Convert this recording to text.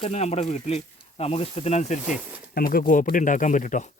തന്നെ നമ്മുടെ വീട്ടിൽ നമുക്ക് ഇഷ്ടത്തിനനുസരിച്ച് നമുക്ക് കൂവപ്പൊടി ഉണ്ടാക്കാൻ പറ്റും കേട്ടോ.